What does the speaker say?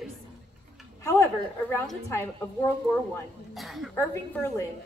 However, around the time of World War I, Irving Berlin